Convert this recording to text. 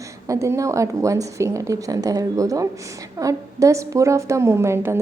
ಅದನ್ನು at once finger tips ಅಂತ ಹೇಳ್ಬೋದು. At the spur of the moment. ಅಂದರೆ.